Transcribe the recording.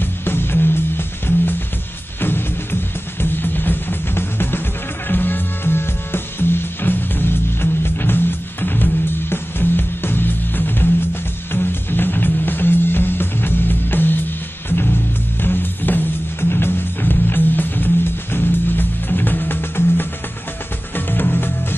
(no speech)